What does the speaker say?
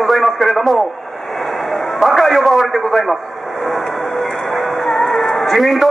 ございますけれども、バカ呼ばわりでございます。自民党。